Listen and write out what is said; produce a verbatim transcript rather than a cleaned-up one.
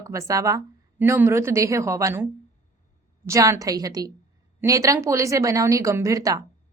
વસાવાનો મૃતદેહ હોવાનું જાણ થઈ હતી. નેત્રંગ પોલીસે બનાવની ગંભીરતા.